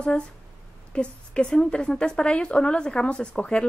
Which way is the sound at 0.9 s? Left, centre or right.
Centre.